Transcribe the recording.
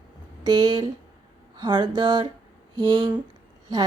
તેલ, હળદર, હિંગ.